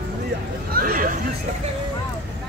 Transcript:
Leah Yusuf.